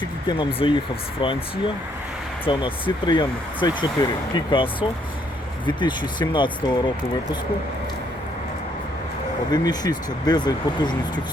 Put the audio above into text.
Який нам заїхав з Франції. Це у нас Citroen C4 Picasso 2017 року випуску. 1,6 дизель потужністю.